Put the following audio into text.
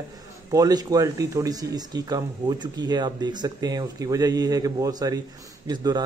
Polish quality थोड़ी सी इसकी कम हो चुकी है, आप देख सकते हैं। उसकी वजह ये है कि बहुत सारी इस दौरान।